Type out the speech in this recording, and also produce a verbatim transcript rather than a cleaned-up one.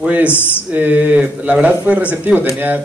Pues eh, la verdad fue receptivo, tenía,